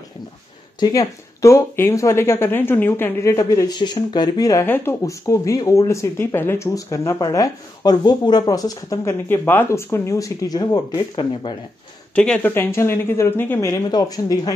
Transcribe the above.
लेना, ठीक है। तो एम्स वाले क्या कर रहे हैं, जो न्यू कैंडिडेट अभी रजिस्ट्रेशन कर भी रहा है तो उसको भी ओल्ड सिटी पहले चूज करना पड़ रहा है और वो पूरा प्रोसेस खत्म करने के बाद उसको न्यू सिटी जो है वो अपडेट करने पड़ रहे हैं, ठीक है। तो टेंशन लेने की जरूरत नहीं कि मेरे में तो ऑप्शन दिखा।